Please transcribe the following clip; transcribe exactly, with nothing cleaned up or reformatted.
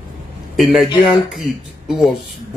A Nigerian kid who was.